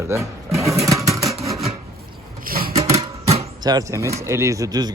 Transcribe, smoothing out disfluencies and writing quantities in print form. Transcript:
Tertemiz, eli yüzü düzgün.